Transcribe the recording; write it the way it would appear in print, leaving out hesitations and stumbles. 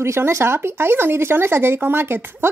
Ulishonesha wapi? Ah, hizo nilishonesha Jericho Market.